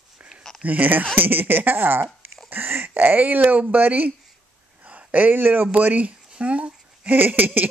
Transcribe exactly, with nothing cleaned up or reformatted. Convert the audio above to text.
Yeah, yeah. Hey, little buddy. Hey, little buddy. Huh? Hey.